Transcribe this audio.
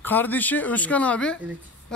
Kardeşi Özkan abi. Evet.